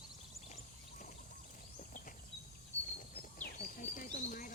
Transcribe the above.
แต่ใกล้ๆต้นไม้